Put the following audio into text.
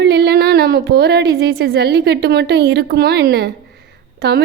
இல்லைன்னா நம்ம போராடி ஜெயிச்ச ஜல்லிக்கட்டு மட்டும் இருக்குமா என்ன? தமிழ்.